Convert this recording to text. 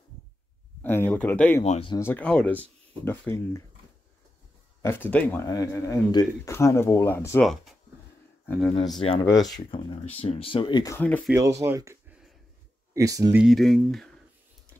And then you look at the data mines and it's like, oh, there's nothing left to data mine. And it kind of all adds up. And then there's the anniversary coming very soon. So it kind of feels like it's leading